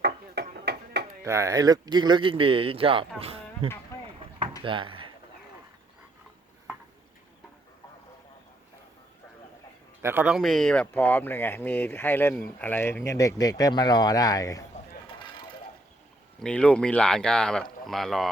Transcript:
ใช่ให้ลึกยิ่งลึกยิ่งดียิ่งชอบ ใช่ แต่เขาต้องมีแบบพร้อมเลยไง มีให้เล่นอะไรเงี้ยเด็กๆได้มารอได้ มีลูกมีหลานก็แบบมารอ